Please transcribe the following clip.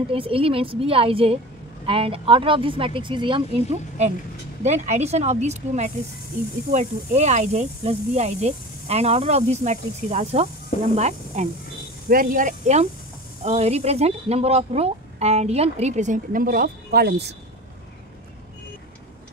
Contains elements Bij and order of this matrix is m into n. Then addition of these two matrices is equal to Aij plus Bij, and order of this matrix is also m by n, where here m represent number of row and n represent number of columns.